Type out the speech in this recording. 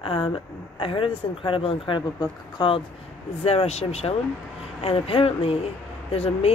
I heard of this incredible, incredible book called Zera Shimshon, and apparently there's a